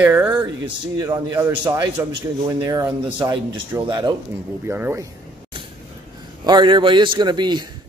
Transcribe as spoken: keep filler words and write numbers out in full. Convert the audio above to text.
There, you can see it on the other side. So I'm just gonna go in there on the side and just drill that out, and we'll be on our way. All right, everybody, it's gonna be